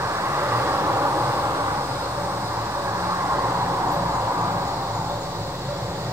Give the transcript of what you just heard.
(no speech)